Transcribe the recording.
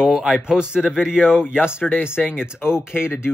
So I posted a video yesterday saying it's okay to do